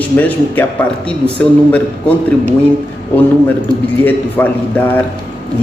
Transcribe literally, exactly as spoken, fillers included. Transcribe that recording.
Mesmo que a partir do seu número de contribuinte ou número do bilhete validar.